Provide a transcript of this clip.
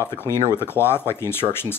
Off the cleaner with a cloth like the instructions